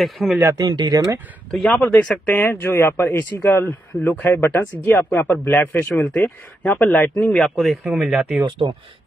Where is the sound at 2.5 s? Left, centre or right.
Left.